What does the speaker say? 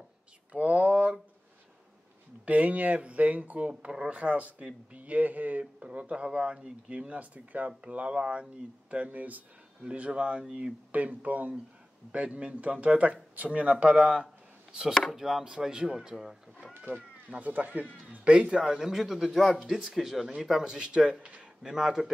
Sport, denně venku, procházky, běhy, protahování, gymnastika, plavání, tenis, lyžování, ping-pong, badminton. To je tak, co mě napadá, co dělám celý život. Jo. Jako, tak to, na to taky bejte, ale nemůžete to dělat vždycky, že jo. Není tam hřiště, nemáte.